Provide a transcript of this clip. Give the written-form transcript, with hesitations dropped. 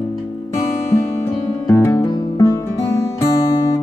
(no speech)